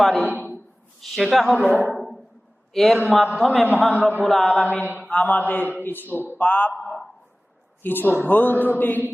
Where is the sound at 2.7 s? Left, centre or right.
Centre.